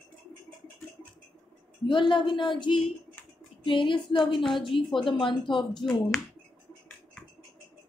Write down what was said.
Your love energy, Aquarius love energy for the month of June.